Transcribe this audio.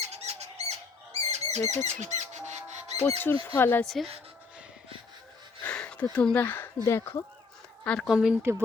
দেখেছো, প্রচুর ফল আছে। তো তোমরা দেখো আর কমেন্টে।